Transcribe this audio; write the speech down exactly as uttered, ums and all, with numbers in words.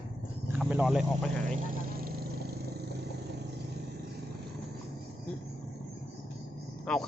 ขับไม่รอดเลยออกไปหาย เอา